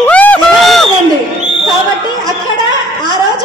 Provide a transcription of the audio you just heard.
ఎలా ఉంటుందండి? కాబట్టి అక్కడ ఆ రోజు.